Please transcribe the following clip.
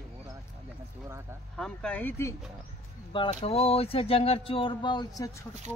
हम कही थी, बड़कवो वैसे जंगर चोर बा, वैसे छोटको।